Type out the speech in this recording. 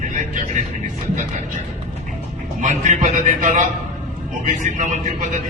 Cabinet मिनिस्टरचा दर्जा. मंत्रिपद देताना ओबीसींना मंत्रिपद.